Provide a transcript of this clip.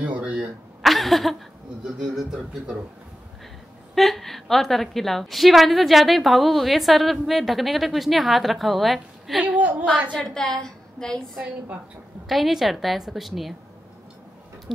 हो रही है, जल्दी जल्दी तरक्की करो। और तरक्की लाओ। शिवानी तो ज्यादा ही भावुक हो गई, सर में ढकने के लिए कुछ नहीं, हाथ रखा हुआ है। नहीं, वो पाप चढ़ता है गाइस। कहीं नहीं पाप चढ़ता, कहीं नहीं चढ़ता है, ऐसा कुछ नहीं है।